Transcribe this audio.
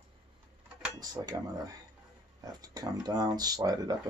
Looks like I'm gonna have to come down, slide it up.